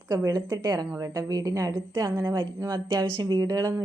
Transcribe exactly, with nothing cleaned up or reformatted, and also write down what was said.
വെളുത്തിട്ടേ ഇറങ്ങുള്ളൂ കേട്ടോ. വീടിനടുത്ത് അങ്ങനെ അത്യാവശ്യം വീടുകളൊന്നും.